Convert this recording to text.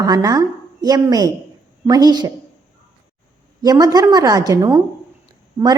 ವಾಹನ ಎಮ್ಮೆ, ಮಹಿಷ. ಯಮಧರ್ಮರಾಜನು.